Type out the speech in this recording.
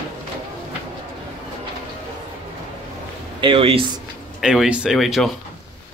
Eois, eois, eoijo.